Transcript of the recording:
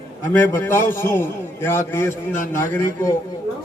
અમે બતાવશું કે આ દેશના નાગરિકો.